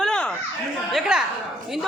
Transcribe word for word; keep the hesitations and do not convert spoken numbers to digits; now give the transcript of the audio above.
ఇక్కడ. హిందూ.